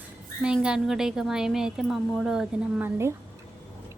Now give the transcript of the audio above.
మేము కాని కూడా ఇక మా ఏమి అయితే మా మూడో వదినమ్మ అండి.